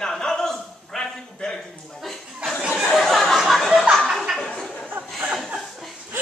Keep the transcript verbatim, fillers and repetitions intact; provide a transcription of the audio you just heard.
Now, now those grant people better give me money.